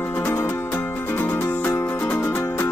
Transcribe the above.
(no speech)